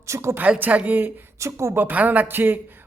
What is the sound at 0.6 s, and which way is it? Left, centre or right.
Speech, right.